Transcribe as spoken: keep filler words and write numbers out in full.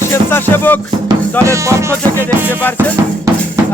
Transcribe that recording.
স্বেচ্ছাসেবক দলের পক্ষ থেকে দেখতে পারছেন।